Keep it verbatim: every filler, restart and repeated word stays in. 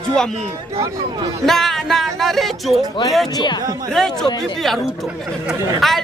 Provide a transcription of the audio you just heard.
Jua Mungu. Na na na Recho, Recho, Recho bibi ya Ruto.